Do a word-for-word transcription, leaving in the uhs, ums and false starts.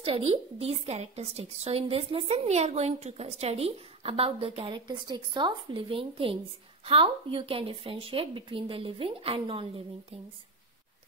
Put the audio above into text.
Study these characteristics. So in this lesson we are going to study about the characteristics of living things. How you can differentiate between the living and non-living things.